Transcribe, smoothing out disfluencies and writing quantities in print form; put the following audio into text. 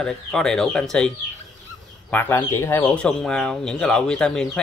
có đầy đủ canxi. Hoặc là anh chị có thể bổ sung những cái loại vitamin khoáng.